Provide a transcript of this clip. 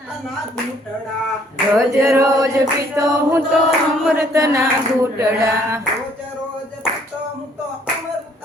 ના ઘૂંટડા. રોજ રોજ પીતો હું તો અમૃતના ઘૂંટડા. રોજ રોજ પીતો હું તો અમૃત.